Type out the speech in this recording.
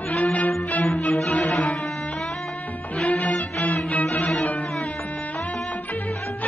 (no speech)